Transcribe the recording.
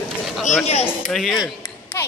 Right here.